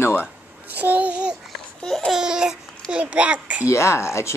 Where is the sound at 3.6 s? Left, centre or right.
Left.